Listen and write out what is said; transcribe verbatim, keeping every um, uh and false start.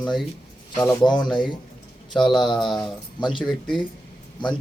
ఉన్నాయి, చాలా బాగున్నాయి. చాలా మంచి వ్యక్తి. మంచి.